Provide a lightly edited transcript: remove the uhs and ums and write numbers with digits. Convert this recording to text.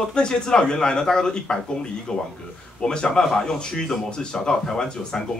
那些资料原来呢，大概都100公里一个网格，我们想办法用区域的模式，小到台湾只有3公。